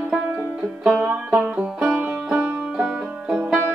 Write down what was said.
(no speech)